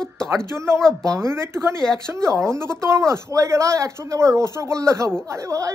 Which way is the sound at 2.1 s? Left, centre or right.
Right.